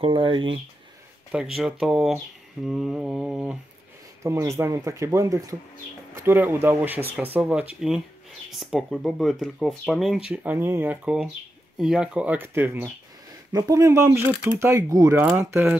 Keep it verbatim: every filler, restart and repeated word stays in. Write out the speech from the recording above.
Kolei. Także to, mm, to moim zdaniem takie błędy, które udało się skasować i spokój, bo były tylko w pamięci, a nie jako, jako aktywne. No powiem Wam, że tutaj góra, te,